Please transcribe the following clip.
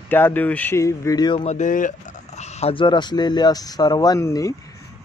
त्या दिवशी व्हिडिओमध्ये हजर असलेल्या सर्वांनी.